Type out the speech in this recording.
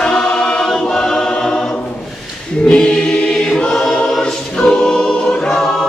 Miłość, którą